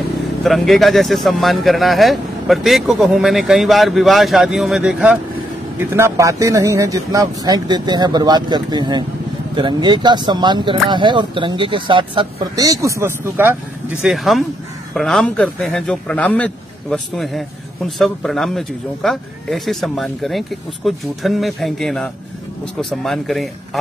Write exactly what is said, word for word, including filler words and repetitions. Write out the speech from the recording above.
तिरंगे का जैसे सम्मान करना है, प्रत्येक को कहूं, मैंने कई बार विवाह शादियों में देखा, इतना पाते नहीं हैं जितना फेंक देते हैं, बर्बाद करते हैं। तिरंगे का सम्मान करना है और तिरंगे के साथ साथ प्रत्येक उस वस्तु का जिसे हम प्रणाम करते हैं, जो प्रणाम्य वस्तुएं हैं, उन सब प्रणाम्य चीजों का ऐसे सम्मान करें कि उसको जूठन में फेंके ना, उसको सम्मान करें।